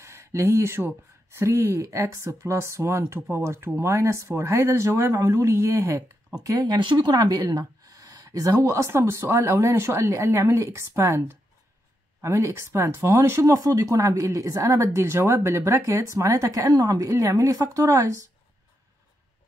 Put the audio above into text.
اللي هي شو؟ 3x plus 1 to power 2 minus 4. هيدا الجواب عملوا لي اياه هيك، okay؟ يعني شو بيكون عم بيقول لنا؟ إذا هو أصلا بالسؤال الأولاني شو قال لي؟ قال لي اعمل لي expand، اعمل لي expand. فهون شو المفروض يكون عم بيقول لي؟ إذا أنا بدي الجواب بال brackets، معناتها كأنه عم بيقول لي اعمل لي factorize.